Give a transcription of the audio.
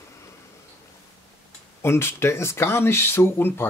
Und der ist gar nicht so unpraktisch.